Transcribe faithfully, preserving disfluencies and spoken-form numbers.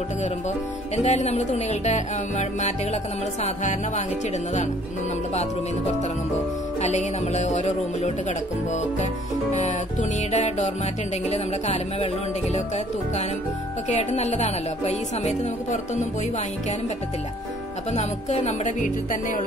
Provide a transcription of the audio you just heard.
കയറുമ്പോൾ എന്തായാലും നമ്മൾ തുണികളുടെ മാറ്റുകളൊക്കെ നമ്മൾ സാധാരണ വാങ്ങിച്ചിടുന്നതാണ്. നമ്മൾ ബാത്റൂമിൽ നിന്ന് പുറത്തിറങ്ങുമ്പോൾ അല്ലെങ്കിൽ നമ്മൾ ഓരോ റൂമിലോട്ട് കിടക്കുമ്പോൾ ഒക്കെ തുണിയുടെ ഡോർമാറ്റ് ഉണ്ടെങ്കിൽ നമ്മുടെ കാലുമ്മ വെള്ളം ഉണ്ടെങ്കിലൊക്കെ തൂക്കാനും ഒക്കെ ആയിട്ട് നല്ലതാണല്ലോ. അപ്പൊ ഈ സമയത്ത് നമുക്ക് പുറത്തൊന്നും പോയി വാങ്ങിക്കാനും പറ്റത്തില്ല. അപ്പൊ നമുക്ക് നമ്മുടെ വീട്ടിൽ തന്നെയുള്ള